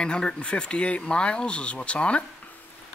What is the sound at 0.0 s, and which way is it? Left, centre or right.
Speech, centre.